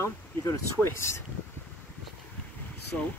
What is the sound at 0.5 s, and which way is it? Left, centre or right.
Speech, left.